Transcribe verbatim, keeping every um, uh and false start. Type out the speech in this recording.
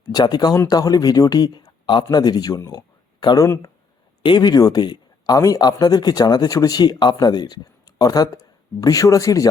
জাতিকা হন, তাহলে ভিডিওটি আপনাদেরই জন্য, কারণ এই ভিডিওতে আমি আপনাদেরকে জানাতে চলেছি আপনাদের অর্থাৎ বৃষরাশির।